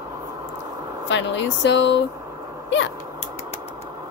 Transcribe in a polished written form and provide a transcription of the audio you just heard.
Finally, so yeah.